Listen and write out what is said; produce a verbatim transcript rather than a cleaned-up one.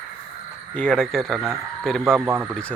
ഈ ഇടയ്ക്കായിട്ടാണ് പെരുമ്പാമ്പാണ് പിടിച്ചത്.